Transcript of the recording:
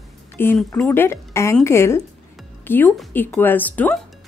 Included angle Q equals to